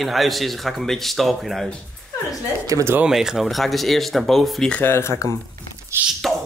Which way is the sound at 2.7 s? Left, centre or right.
Right.